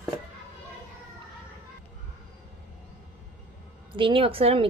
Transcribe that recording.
దీన్ని ఒకసారి